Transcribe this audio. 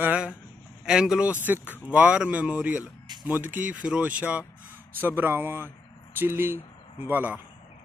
है Anglo Sikh war memorial, Mudki Firoz Shah Sabrawan Chillianwala.